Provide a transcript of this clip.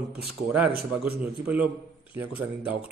Που σκοράρει σε παγκόσμιο κύπελλο 1998.